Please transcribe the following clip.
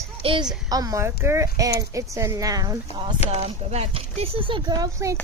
Is a marker and it's a noun. Awesome. Go back. This is a girl planting.